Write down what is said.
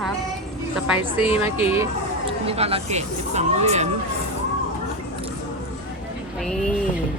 Spicy เมื่อกี้ นี่การะเกด12เหรียญ นี่